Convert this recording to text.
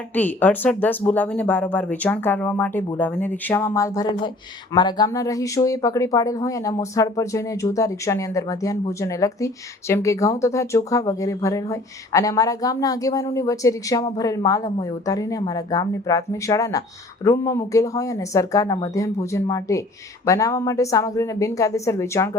T 6810 બોલાવીને બારોબાર વેચાણ કરવા માટે બોલાવીને રિક્ષામાં માલ ભરેલ હોય. અમારા ગામના રહીશોએ પકડી પાડેલ હોય અને અમો સ્થળ પર જઈને જોતા રિક્ષાની અંદર મધ્યાહન ભોજનને લગતી જેમ કે ઘઉં તથા ચોખા વગેરે ભરેલ હોય અને અમારા ગામના આગેવાનોની વચ્ચે રિક્ષામાં ભરેલ માલ અમોએ ઉતારીને અમારા ગામની પ્રાથમિક શાળાના રૂમમાં મૂકેલ હોય અને સરકારના મધ્યાહન ભોજન માટે બનાવવા માટે સામગ્રીને બિનકાયદેસર વેચાણ.